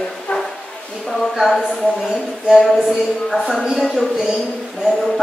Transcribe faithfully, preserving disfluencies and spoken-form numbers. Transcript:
Me colocar nesse momento e agradecer a família que eu tenho, né, meu pai.